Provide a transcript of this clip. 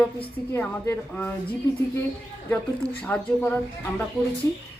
Office থেকে, আমাদের GP থেকে যতটুকু সাহায্য করার আমরা করেছি।